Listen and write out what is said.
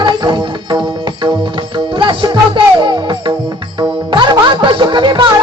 करायचं. तुला शिकवते, गर्भात शिकवी बाळा.